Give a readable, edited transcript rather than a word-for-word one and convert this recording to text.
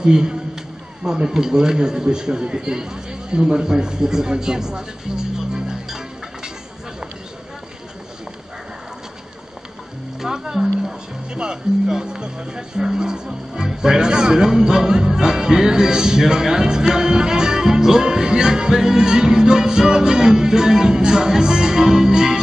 Mamy pozwolenie od Zbyszka, żeby ten numer Państwu prezentować. Teraz rondo, a kiedyś rogatka. Och, jak pędzi do przodu ten czas.